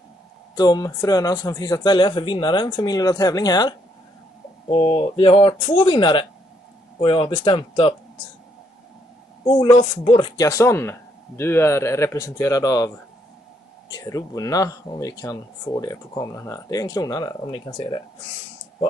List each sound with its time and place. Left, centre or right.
0.6 s speech: centre
9.5 s speech: centre